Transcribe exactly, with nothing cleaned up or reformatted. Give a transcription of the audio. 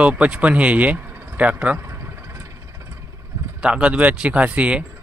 तो पचपन है ये ट्रैक्टर, ताकत भी अच्छी खासी है।